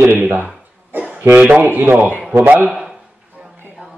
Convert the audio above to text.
입니다. 계동 1호 법안.